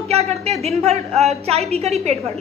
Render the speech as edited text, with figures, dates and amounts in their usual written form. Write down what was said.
क्या करते हैं, दिन भर चाय पीकर ही पेट भर।